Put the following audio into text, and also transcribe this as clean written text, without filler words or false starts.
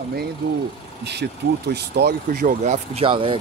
Também do Instituto Histórico Geográfico de Alegre.